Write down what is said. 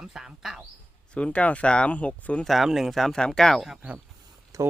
339 0936031339 ครับ ครับ โท